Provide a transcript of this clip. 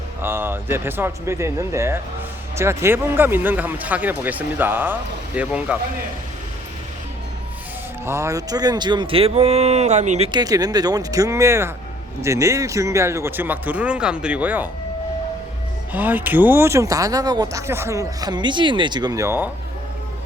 이제 배송할 준비되어 있는데 제가 대봉감 있는 거 한번 확인해 보겠습니다. 대봉감. 아, 이쪽엔 지금 대봉감이 몇 개 있는데 저건 경매 이제 내일 경매하려고 지금 막 들어오는 감들이고요. 아, 겨우 좀 다 나가고 딱 한 미지 있네 지금요.